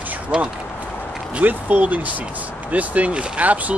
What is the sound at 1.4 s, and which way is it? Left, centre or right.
Speech, right.